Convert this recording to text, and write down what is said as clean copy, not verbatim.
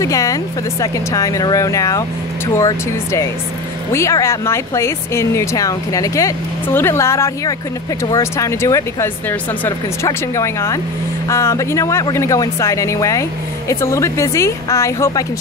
Again, for the second time in a row now, Tour Tuesdays. We are at my place in Newtown, Connecticut. It's a little bit loud out here. I couldn't have picked a worse time to do it because there's some sort of construction going on. But you know what? We're gonna go inside anyway. It's a little bit busy. I hope I can